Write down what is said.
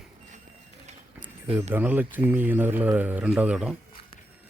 இது தனலட்சுமி நகரில் ரெண்டாவது இடம்.